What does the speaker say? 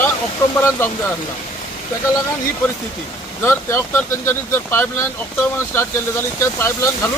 ऑक्टोबरान जावंक जाय आसला. ताका लागून ही परिस्थिती. जर त्या वखतार तेंच्यांनी जर पायपलायन ऑक्टोबरान स्टार्ट केल्ले जाल्यार इतके पायपलायन घालून.